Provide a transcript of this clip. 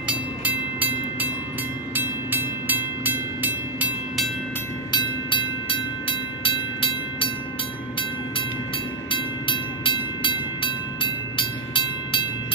(no speech)